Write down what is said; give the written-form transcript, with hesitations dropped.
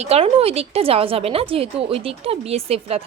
এই কারণে ওই দিকটা যাওয়া যাবে না, যেহেতু ওই দিকটা বিএসএফরা।